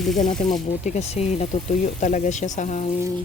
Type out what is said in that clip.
Diligan natin mabuti kasi natutuyo talaga siya sa hangin.